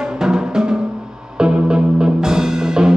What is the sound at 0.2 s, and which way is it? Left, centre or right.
Music, centre.